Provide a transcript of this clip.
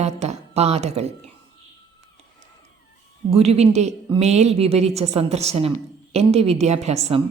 പാതകൾ. ഗുരുവിന്റെ മേൽ വിവരിച്ച സന്ദർശനം എന്റെ വിദ്യാഭ്യാസം.